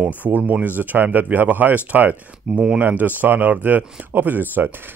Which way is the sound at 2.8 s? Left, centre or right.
Right.